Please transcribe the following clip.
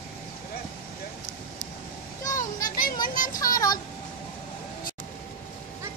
ចុះដល់នេះមិនបានថតអត់។